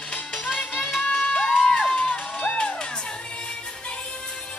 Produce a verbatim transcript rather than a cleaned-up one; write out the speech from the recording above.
소리 질러!